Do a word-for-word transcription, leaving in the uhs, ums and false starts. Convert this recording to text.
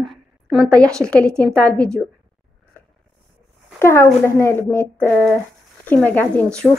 ما نطيحش ال qualité نتاع الفيديو. كهو لهنا البنات كيما قاعدين تشوفوا.